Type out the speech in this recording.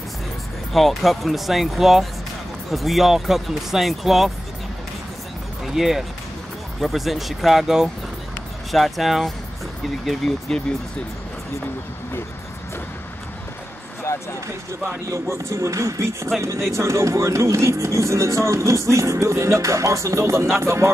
Called Cut From the Same Cloth, because we all cut from the same cloth. And yeah, representing Chicago, Chi-Town. Get a view of the city. Get a view what you can get. Chi-Town. Paste your body of work to a new beat, claiming they turned over a new leaf, using the term loosely, building up the arsenal of knock-up.